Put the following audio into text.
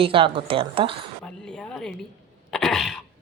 ಬೇಗ ಆಗುತ್ತೆ ಅಂತ. ಪಲ್ಯ ರೆಡಿ.